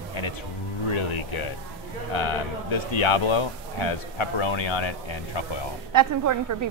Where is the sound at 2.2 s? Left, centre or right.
Left.